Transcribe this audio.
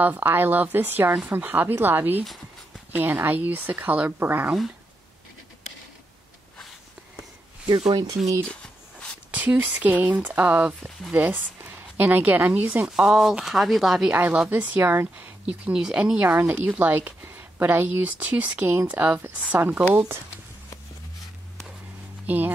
Of I Love This Yarn from Hobby Lobby, and I use the color brown. You're going to need 2 skeins of this, and again, I'm using all Hobby Lobby I Love This Yarn. You can use any yarn that you like, but I use 2 skeins of Sungold.